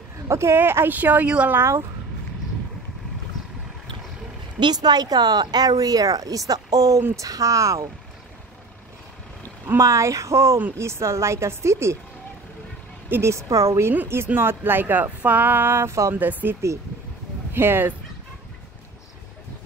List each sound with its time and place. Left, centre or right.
0.3 s a woman's voice: right
0.6 s speech: right
1.6 s a woman's voice: right
4.7 s speech: right
7.2 s speech: right
9.8 s a woman's voice: right
13.2 s a woman's voice: right
14.0 s speech: right
16.2 s speech: right